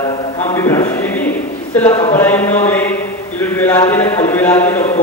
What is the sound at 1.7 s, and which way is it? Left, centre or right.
A man's voice, centre.